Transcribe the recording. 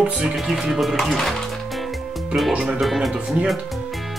Каких-либо других приложенных документов нет.